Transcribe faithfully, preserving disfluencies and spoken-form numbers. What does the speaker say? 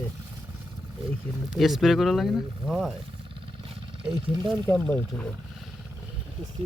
এইখানটাতে স্প্রে করা লাগে না? হয়, এইখানটা আমি কেমন উঠে।